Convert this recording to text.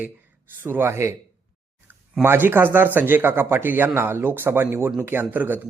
सुरू आहे. माजी खासदार संजय काका पाटील यांना लोकसभा निवडणुकीअंतर्गत.